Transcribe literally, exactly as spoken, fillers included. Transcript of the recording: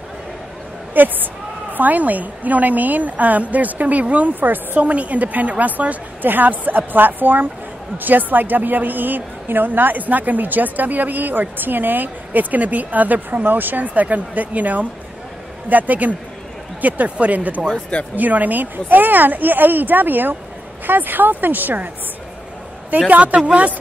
It's finally, you know what I mean? Um, there's gonna be room for so many independent wrestlers to have a platform just like W W E. You know, not it's not gonna be just W W E or T N A. It's gonna be other promotions that can, that, you know, that they can get their foot in the door. Most definitely. You know what I mean? Most definitely. And A E W has health insurance. They got the That's a big deal.